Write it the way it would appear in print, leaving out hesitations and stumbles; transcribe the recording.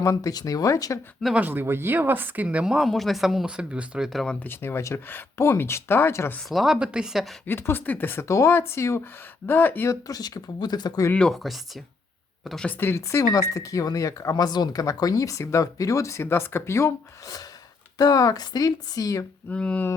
Романтичний вечір, неважливо, є у вас з ким, нема, можна й самому собі устроїти романтичний вечір. Помічтать, розслабитися, відпустити ситуацію, да, і от трошечки побути в такої легкості. Тому що стрільці у нас такі, вони як амазонки на коні, всегда вперед, всегда з коп'єм. Так, стрільці.